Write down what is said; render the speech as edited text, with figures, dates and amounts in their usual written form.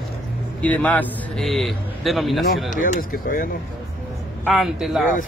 Y demás denominaciones. No, dígales que todavía no. Ante la